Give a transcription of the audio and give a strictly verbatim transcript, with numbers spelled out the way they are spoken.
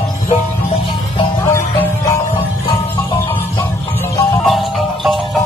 (no speech)